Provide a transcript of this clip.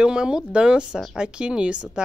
Uma mudança aqui nisso, tá?